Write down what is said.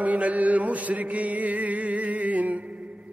من المشركين.